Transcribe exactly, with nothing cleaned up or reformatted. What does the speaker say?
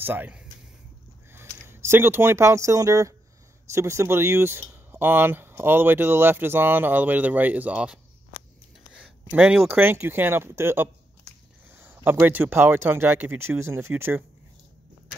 Side. Single twenty pound cylinder, super simple to use. On, all the way to the left is on, all the way to the right is off. Manual crank, you can up, up, upgrade to a power tongue jack if you choose in the future.